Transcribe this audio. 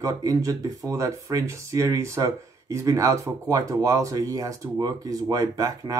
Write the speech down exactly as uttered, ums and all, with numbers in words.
Got injured before that French series, so he's been out for quite a while, so he has to work his way back now.